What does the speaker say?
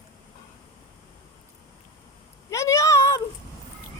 Yanıyorum.